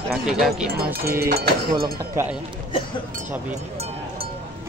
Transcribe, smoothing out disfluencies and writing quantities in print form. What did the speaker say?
Kaki-kaki masih tergolong tegak ya sapi ini.